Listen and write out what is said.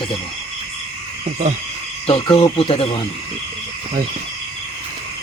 দেব, তোকেও পুঁতে দেবো আমি।